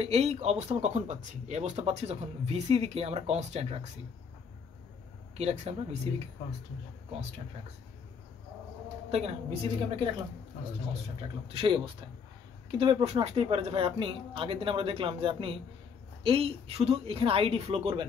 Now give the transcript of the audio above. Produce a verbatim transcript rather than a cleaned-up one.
এই অবস্থা আমরা কখন পাচ্ছি? এই অবস্থা পাচ্ছি যখন ভিসিবি কে আমরা কনস্ট্যান্ট রাখছি। কি রাখছি আমরা? ভিসিবি কে কনস্ট্যান্ট কনস্ট্যান্ট রাখছি, তাই কিনা? ভিসিবি কে আমরা কি রাখলাম? কনস্ট্যান্ট রাখলাম। তো সেই অবস্থায় কিন্তু ভাই প্রশ্ন আসতেই পারে যে ভাই আপনি আগের দিন আমরা দেখলাম যে আপনি এই শুধু এখানে আইডি ফ্লো করবেন।